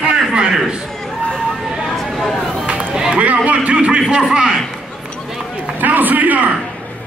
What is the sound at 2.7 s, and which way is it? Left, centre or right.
Run, right.